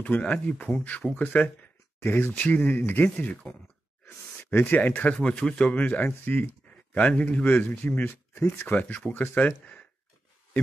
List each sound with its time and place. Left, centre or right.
0.0 s speech: left
2.0 s speech: left
2.3 s speech: left
5.1 s speech: centre
6.2 s a sound: left
7.0 s speech: left